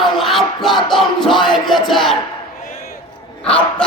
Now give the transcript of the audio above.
আপনারা ধ্বংস হয়ে গিয়েছেন। আপনারা।